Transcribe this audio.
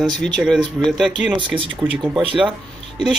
Esse vídeo, te agradeço por vir até aqui. Não se esqueça de curtir e compartilhar. E deixa